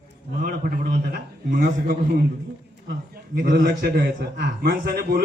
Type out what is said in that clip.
मग एवढा फटाफट म्हणता का? मग असं का बरं म्हणतो तू? हा, मी बरं लक्षात ठेवायचं. हा. माणसाने बोलू.